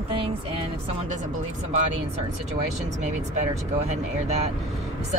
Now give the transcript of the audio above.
Things, and if someone doesn't believe somebody in certain situations, maybe it's better to go ahead and air that.